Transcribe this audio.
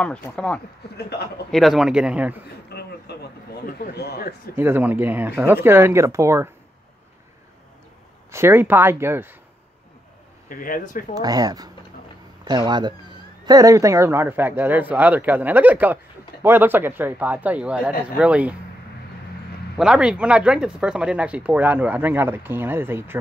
Bombers. Come on. He doesn't want to get in here. I don't want to talk about the Bombers. We lost. He doesn't want to get in here. So let's go ahead and get a pour. Cherry Pie Ghost. Have you had this before? I have. Had a lot of. Had everything Urban Artifact though. There's my other cousin. And look at the color. Boy, it looks like a cherry pie. I tell you what, that is really. When I drank this the first time, I didn't actually pour it out into it. I drank it out of the can. That is a